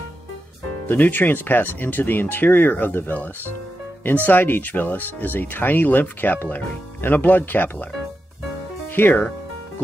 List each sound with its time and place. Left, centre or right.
0.8 s speech: left
8.9 s speech: left